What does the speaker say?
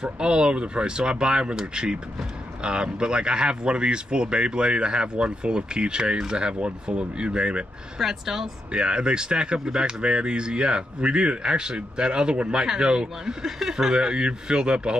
For all over the place. So I buy them when they're cheap. But like I have one of these full of Beyblade. I have one full of keychains. I have one full of you name it. Bratz dolls. Yeah, and they stack up in the back of the van easy. Yeah, we need it. Actually, that other one might go for the you filled up a whole.